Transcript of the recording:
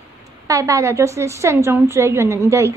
拜拜的就是慎终追远的，你的一个。